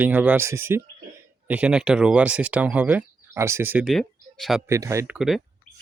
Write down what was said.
হবে আরসিসি। এখানে একটা রোভার সিস্টেম হবে আরসিসি দিয়ে 7 ফিট হাইট করে।